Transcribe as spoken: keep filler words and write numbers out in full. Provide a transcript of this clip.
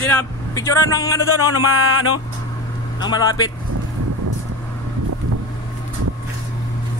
Hindi na, picturean ng ano doon, no, ng ma, ano, ng malapit.